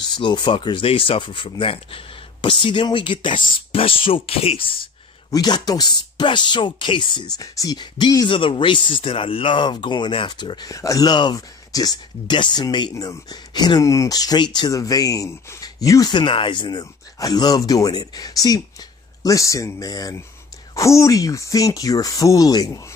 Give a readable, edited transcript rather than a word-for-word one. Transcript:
Little fuckers, they suffer from that. But see, then we get that special case. We got those special cases. See, these are the racists that I love going after. I love just decimating them, hitting them straight to the vein, euthanizing them. I love doing it. See, listen, man, who do you think you're fooling?